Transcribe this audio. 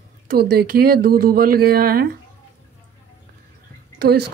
तो देखिए दूध उबल गया है। तो इसको।